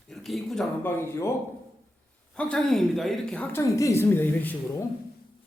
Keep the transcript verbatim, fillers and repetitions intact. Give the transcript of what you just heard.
이렇게 입구 작은 방이죠. 확장형입니다. 이렇게 확장이 되어 있습니다. 이런 식으로.